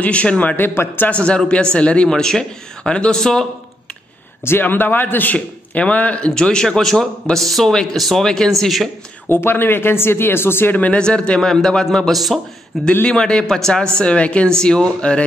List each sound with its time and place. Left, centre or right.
0.0 s a man's voice: left
1.1 s speech: left
2.0 s a man's voice: centre
4.5 s a man's voice: left
6.2 s a man's voice: centre
9.3 s speech: left
10.7 s a man's voice: left
11.0 s a man's voice: centre